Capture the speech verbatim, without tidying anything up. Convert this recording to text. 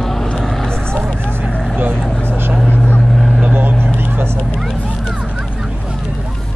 C'est ça, c'est, c'est, il faut que ça change. D'avoir un public face à nous, quoi.